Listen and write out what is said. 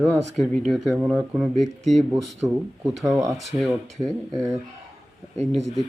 আজকের ভিডিওতে আমরা কোনো ব্যক্তি, বস্তু কোথাও আছে অর্থে ইংরেজিতে।